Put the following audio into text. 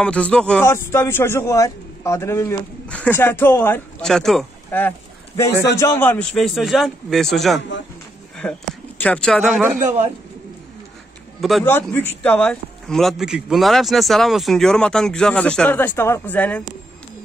Mahmut hızlı oku. Tarsus'ta bir çocuk var. Adını bilmiyorum. Çeto var. Çeto. He. Veysocan varmış. Veysocan. Veysocan. Kepçe adam var. Adem de var. Bu da Murat Bükük de var. Murat Bükük. Bunların hepsine selam olsun. Yorum atan güzel kardeşlerim. Yusuf kardeş de var kuzenim.